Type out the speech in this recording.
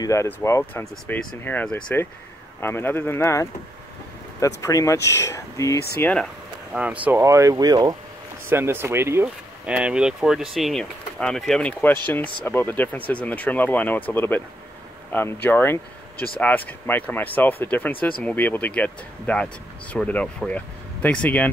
Do that as well. Tons of space in here, as I say. And other than that, that's pretty much the Sienna. So I will send this away to you, and we look forward to seeing you. If you have any questions about the differences in the trim level, I know it's a little bit jarring. Just ask Mike or myself the differences, and we'll be able to get that sorted out for you. Thanks again.